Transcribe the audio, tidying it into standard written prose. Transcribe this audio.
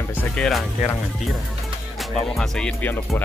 Pensé que eran mentiras. Vamos a seguir viendo por